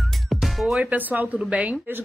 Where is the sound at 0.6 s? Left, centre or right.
Centre.